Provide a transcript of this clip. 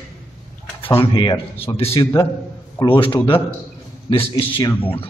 From here. So this is the close to the this ischial bone.